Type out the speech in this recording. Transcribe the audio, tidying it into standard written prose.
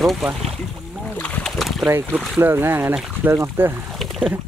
គ្រប់បាទត្រីគ្រប់ឆ្លើងហ្នឹងនេះឆ្លើងអស់ទៅ។